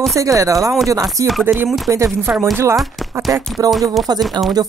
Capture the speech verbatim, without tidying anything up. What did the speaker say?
Não sei, galera, lá onde eu nasci, eu poderia muito bem ter vindo farmando de lá até aqui pra onde eu vou fazer, onde eu